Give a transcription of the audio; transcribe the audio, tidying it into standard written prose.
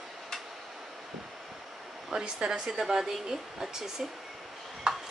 और इस तरह से दबा देंगे अच्छे से।